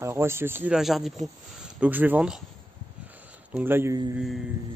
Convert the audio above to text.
Alors voici aussi la Jardi Pro. Donc je vais vendre. Donc là il y a eu.